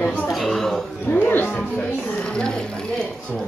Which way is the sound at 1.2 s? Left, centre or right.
Left.